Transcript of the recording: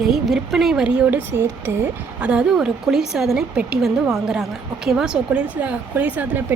விற்பனை வரியோடு சேர்த்து, அதாவது ஒரு குளிர்சாதன பெட்டி வந்து வாங்குறாங்க. ஓகேவா? ஸோ குளிர்சாதன பெட்டி.